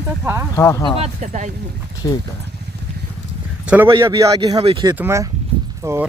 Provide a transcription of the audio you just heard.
तो था। हाँ, हाँ। बाद कदाई हूँ। ठीक है, चलो भाई, अभी आ गए हैं भाई खेत में और।